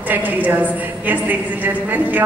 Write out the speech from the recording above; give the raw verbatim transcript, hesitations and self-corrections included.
Tech leaders. Yes, ladies and gentlemen, here.